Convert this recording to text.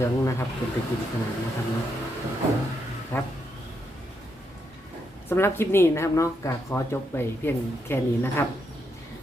องนะครับเป็นไปกินขนาดนะครับเนาะ ครับ สำหรับคลิปนี้นะครับเนาะก็ขอจบไปเพียงแค่นี้นะครับ